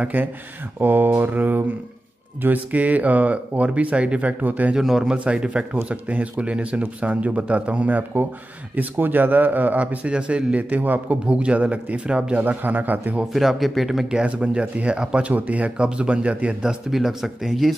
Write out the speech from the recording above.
है। और जो इसके और भी साइड इफ़ेक्ट होते हैं, जो normal side effect हो सकते हैं इसको लेने से नुकसान, जो बताता हूँ मैं आपको। इसको ज़्यादा आप इसे जैसे लेते हो आपको भूख ज़्यादा लगती है, फिर आप ज़्यादा खाना खाते हो, फिर आपके पेट में गैस बन जाती है, अपच होती है, कब्ज़ बन जाती है, दस्त भी लग सकते हैं। ये।